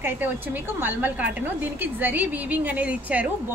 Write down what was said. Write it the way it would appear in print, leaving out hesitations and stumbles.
అయితే వచ్చి మీకు మల్మల్ కాటన్, దీనికి జరీ వీవింగ్ అనేది ఇచ్చారు.